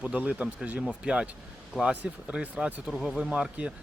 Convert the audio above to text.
Подали там, скажімо, в 5 класів реєстрацію торгової марки.